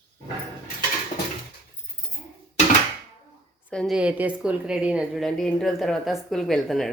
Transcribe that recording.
సంజయ్ అయితే స్కూల్కి రెడీ అయినా చూడండి. ఎన్ని రోజుల తర్వాత స్కూల్కి వెళ్తున్నాడు.